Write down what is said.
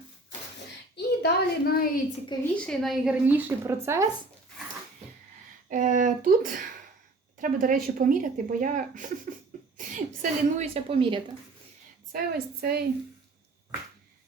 І далі найцікавіший, найгарніший процес. Тут треба, до речі, поміряти, бо я все лінуюся поміряти. Це ось цей.